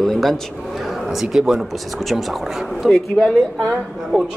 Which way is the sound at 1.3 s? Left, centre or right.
Centre.